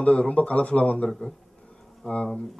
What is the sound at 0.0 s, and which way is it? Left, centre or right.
Speech, left.